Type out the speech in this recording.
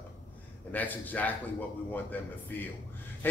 And that's exactly what we want them to feel.